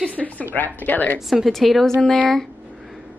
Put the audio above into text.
Just threw some crap together. Some potatoes in there.